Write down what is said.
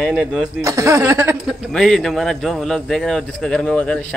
दोस्ती भाई हमारा जो व्लॉग देख रहे हो, जिसका घर में अगर।